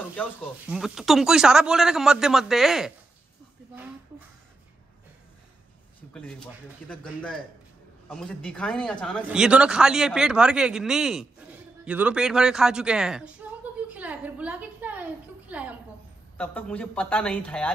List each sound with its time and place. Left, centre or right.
0.1 s speech: centre
6.1 s speech: centre